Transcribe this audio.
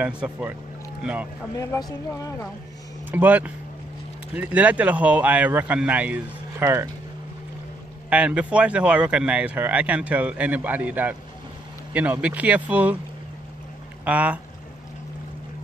And so forth. No. I never seen no. But did I tell her how I recognize her? And before I say how I recognize her, I can tell anybody that, you know, be careful.